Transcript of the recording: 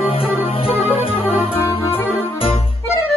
(no speech)